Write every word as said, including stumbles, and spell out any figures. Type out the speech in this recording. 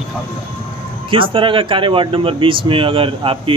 किस तरह का कार्य वार्ड नंबर बीस में अगर आपकी।